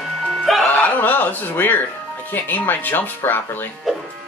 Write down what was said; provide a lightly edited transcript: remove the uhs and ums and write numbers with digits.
I don't know. This is weird. I can't aim my jumps properly.